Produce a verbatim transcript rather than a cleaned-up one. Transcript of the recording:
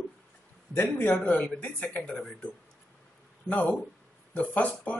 Then we have to evaluate the second derivative. Now the first part.